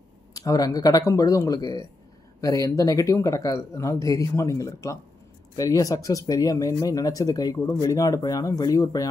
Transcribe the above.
அவர் அங்கே கடக்கும் பொழுது உங்களுக்கு வேறு எந்த நெகட்டிவும் கிடக்காது. அதனால் தைரியமாக நீங்கள் இருக்கலாம். பெரிய சக்ஸஸ், பெரிய மேன்மை, நினச்சது கைகூடும். வெளிநாடு பிரயாணம், வெளியூர் பிரயாணம்.